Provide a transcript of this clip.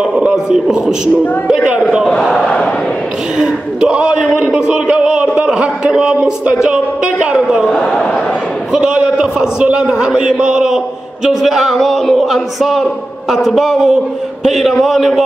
راضی و خوشنود بگردان. دعای اون بزرگوار در حق ما مستجاب بگردان. خدایا تفضلا همه ما را جزو اعوان و انصار، اتباع و پیروان.